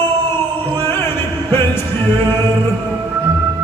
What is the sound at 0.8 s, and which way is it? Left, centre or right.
Music, left.